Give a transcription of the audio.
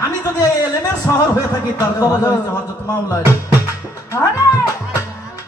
আমি যদি এই এলেমের শহর হয়ে থাকি, তার দরজা হচ্ছে হযরত মাওলা আলী। আরে।